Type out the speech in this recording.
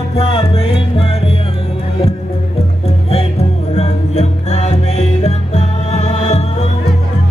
Pha bei mariang, hei burom yong pha bei ramba.